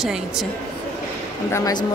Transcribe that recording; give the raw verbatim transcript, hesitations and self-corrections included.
Gente, vamos dar mais uma